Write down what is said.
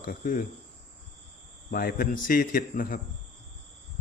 ก็คือ ไหว้เพิ่นสี่ทิศนะครับ